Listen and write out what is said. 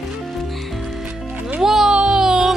Whoa!